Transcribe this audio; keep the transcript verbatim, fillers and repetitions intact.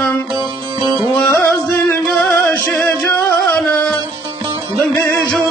وز دلگش جانه. دنگی.